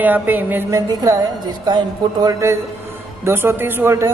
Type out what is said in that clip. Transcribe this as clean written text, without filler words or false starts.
यहाँ पे इमेज में दिख रहा है, जिसका input voltage 230 volt है।